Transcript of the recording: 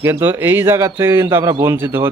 কিন্তু এই জায়গা থেকে কিন্তু আমরা বঞ্চিত।